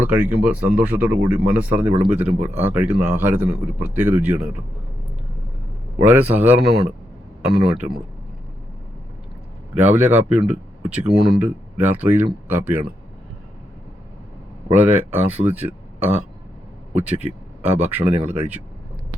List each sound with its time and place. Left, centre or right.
0.0 s speech: centre
6.0 s speech: centre
9.7 s speech: centre
14.7 s speech: centre